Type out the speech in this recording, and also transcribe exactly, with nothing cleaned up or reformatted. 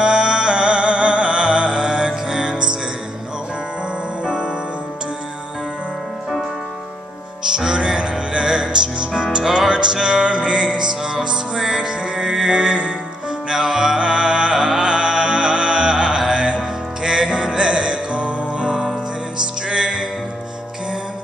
I can't say no to you. Shouldn't have let you torture me so sweetly. Now I can't let go of this dream. Can't.